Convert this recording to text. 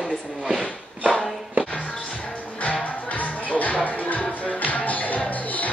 This anymore. Bye.